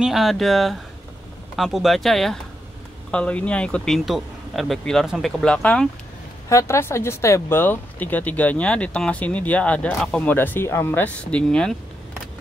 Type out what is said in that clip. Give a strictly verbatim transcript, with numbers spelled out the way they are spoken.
Ini ada lampu baca ya. Kalau ini yang ikut pintu, airbag pilar sampai ke belakang. Headrest adjustable tiga-tiganya. Di tengah sini dia ada akomodasi armrest dengan.